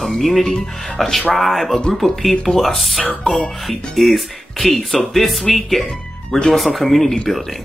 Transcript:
Community, a tribe, a group of people, a circle is key. So this weekend, we're doing some community building.